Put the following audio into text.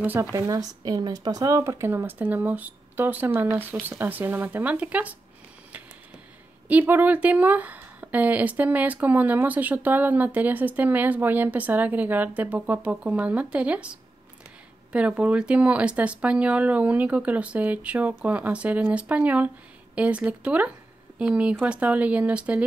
Apenas el mes pasado, porque nomás tenemos 2 semanas haciendo matemáticas. Y por último, este mes, como no hemos hecho todas las materias este mes, voy a empezar a agregar de poco a poco más materias. Pero por último está español. Lo único que los he hecho hacer en español es lectura. Y mi hijo ha estado leyendo este libro.